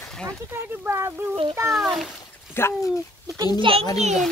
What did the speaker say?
Nanti kalau di babi hutan. Enggak. Ini enggak.